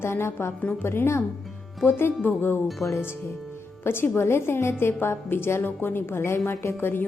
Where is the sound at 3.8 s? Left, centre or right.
Left.